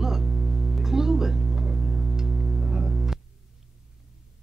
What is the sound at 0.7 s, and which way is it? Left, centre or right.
Music, centre.